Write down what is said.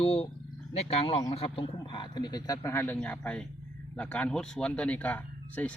อยู่ในกลางร่องนะครับตรงคุ้มผาตัวนี้ก็จัดปัญหาเรื่องหญ้าไป และการหดสวนตัวนี้ก็ใส่